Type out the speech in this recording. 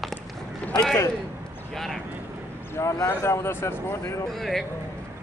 ایتھے۔ یار لین دا مدثر سکور 0۔